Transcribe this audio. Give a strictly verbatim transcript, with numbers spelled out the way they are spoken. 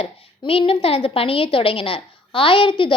மீண்டும் தனது பணியை தொடங்கினார். ஆயிரத்தி.